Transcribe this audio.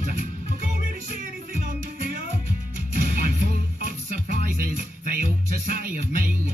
I can't really see anything under here. I'm full of surprises, they ought to say of me.